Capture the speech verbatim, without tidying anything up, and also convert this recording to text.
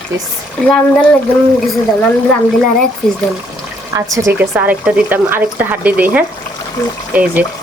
Piece. রান্দার লাগবে কিছু দেন, আমি রান দিলে আর এক পিস দেন। আচ্ছা ঠিক আছে, আরেকটা দিতাম, আরেকটা হাড্ডি দিই। হ্যাঁ, এই যে।